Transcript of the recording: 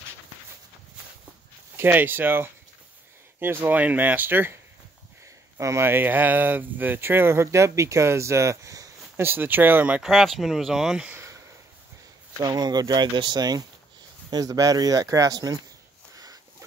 Okay, so here's the Landmaster. I have the trailer hooked up because this is the trailer my Craftsman was on. So I'm gonna go drive this thing. Here's the battery of that Craftsman.